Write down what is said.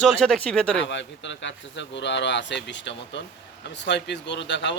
চলছে দেখছি ভেতরে। হ্যাঁ ভাই, ভিতরে কাজ চলছে, গরু আরো আছে 20টা মতন। আমি 6 পিস গরু দেখাবো।